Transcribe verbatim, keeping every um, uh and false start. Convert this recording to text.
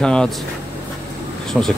Cards. Just wants to.